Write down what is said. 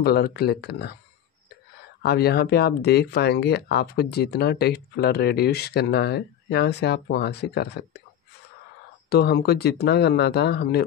Blur click करना। अब यहाँ पे आप देख पाएंगे आपको जितना text blur reduce करना है यहाँ से आप वहाँ से कर सकते हो। तो हमको जितना करना था हमने।